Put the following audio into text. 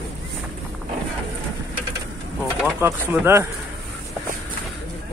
Hop, orqa qismida.